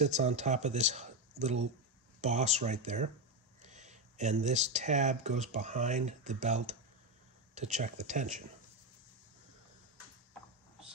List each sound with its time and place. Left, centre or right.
0.0 s speech: centre